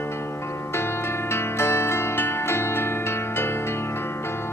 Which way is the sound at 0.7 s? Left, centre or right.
Left.